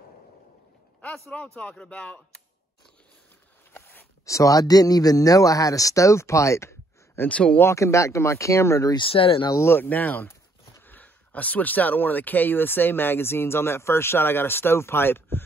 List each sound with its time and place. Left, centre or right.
1.6 s speech: left
3.7 s a sound: left
4.3 s speech: left
7.2 s speech: left
7.6 s speech: left
9.8 s speech: left